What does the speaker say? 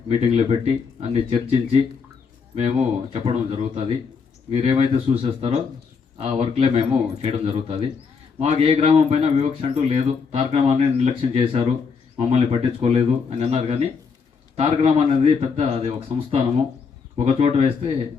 మీటింగ్లో పెట్టి అన్ని చర్చించి మేము చెప్పడం జరుగుతుంది. మీరేమైతే సూచిస్తారో ఆ వర్క్లే మేము చేయడం జరుగుతుంది. మాకు ఏ గ్రామం పైన వివక్ష అంటూ లేదు. తారకరామాన్ని నిర్లక్ష్యం చేశారు, మమ్మల్ని పట్టించుకోలేదు అని అన్నారు. కానీ తారకరామ అనేది పెద్ద, అది ఒక సంస్థానము. ఒక చోట వేస్తే